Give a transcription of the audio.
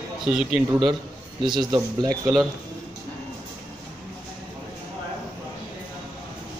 Suzuki Intruder. This is the black color.